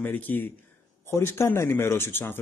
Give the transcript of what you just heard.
Αμερική χωρίς καν να ενημερώσει τους